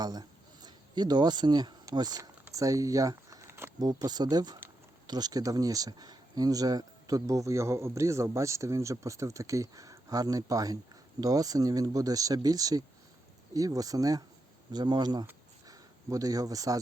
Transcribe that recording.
І до осені, ось цей я був посадив трошки давніше. Він вже тут був його обрізав, бачите, він вже пустив такий гарний пагін. До осені він буде ще більший, і восени вже можна буде його висаджувати.